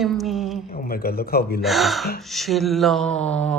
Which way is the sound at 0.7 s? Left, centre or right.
Left.